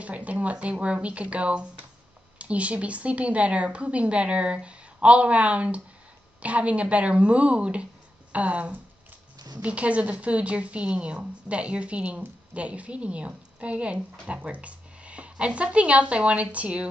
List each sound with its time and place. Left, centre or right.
0.0 s speech: right
12.0 s speech: right
12.5 s speech: right